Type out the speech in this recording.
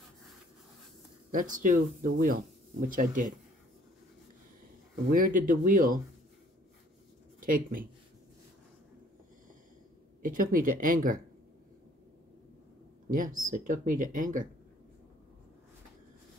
Let's do the wheel, which I did. Where did the wheel take me? It took me to anger. Yes, it took me to anger.